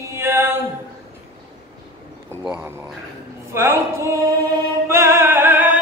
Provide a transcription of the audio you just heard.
الله الله. فطوبى.